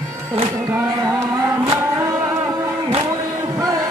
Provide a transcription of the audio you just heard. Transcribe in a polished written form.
क़यामत।